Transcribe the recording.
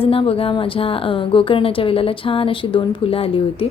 ना बघा माझ्या गोकर्णाच्या वेलाला छान अशी दोन फुलं आली होती.